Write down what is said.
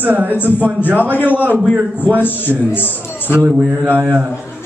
It's a fun job. I get a lot of weird questions. It's really weird. I